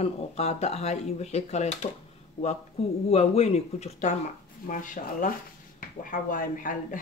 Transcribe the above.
Oo qaado ahaa iyo wixii kaleeto waa kuwa ugu waaweynay ku jirtaa, maasha Allah. Waxa waaye, maxaa la.